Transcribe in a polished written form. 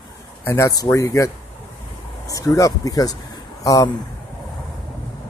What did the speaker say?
And that's where you get screwed up because